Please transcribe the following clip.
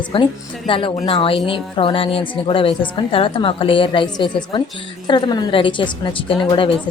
దానిలో ఉన్న ఆయిల్ని, బ్రౌన్ ఆనియన్స్ని కూడా వేసేసుకొని, తర్వాత ఒక లేయర్ రైస్ వేసేసుకొని, తర్వాత మనం రెడీ చేసుకున్న చికెన్ని కూడా.